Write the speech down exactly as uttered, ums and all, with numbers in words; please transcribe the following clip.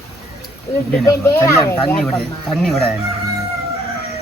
சரியா தண்ணி விட தண்ணி விட எனக்கு.